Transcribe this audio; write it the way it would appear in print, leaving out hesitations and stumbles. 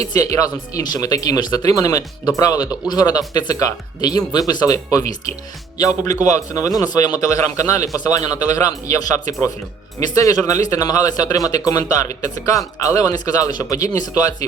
І разом з іншими такими ж затриманими доправили до Ужгорода в ТЦК, де їм виписали повістки. Я опублікував цю новину на своєму телеграм-каналі. Посилання на телеграм є в шапці профілю. Місцеві журналісти намагалися отримати коментар від ТЦК, але вони сказали, що подібні ситуації